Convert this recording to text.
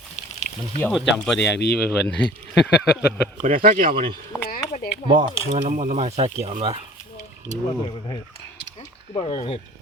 มันเหี่ยว โอ้จำประเดียกดีไปเพิ่น บ่ได้ซาเกียวบ่นี่ นะประเด็ก บ่มันน้ำมันน้ำมันซาเกียววะ บ่